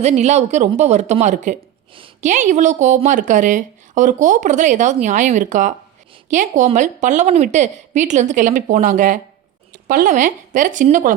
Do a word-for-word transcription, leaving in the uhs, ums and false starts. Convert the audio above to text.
நிலாவுக்கு ரொம்ப வருத்தமாக இருக்குது. ஏன் இவ்வளோ கோபமாக இருக்காரு? அவர் கோவப்படுறதுல ஏதாவது நியாயம் இருக்கா? ஏன் கோமல் பல்லவன் விட்டு வீட்டிலேருந்து கிளம்பி போனாங்க? பல்லவன் வேற சின்ன குழந்தை.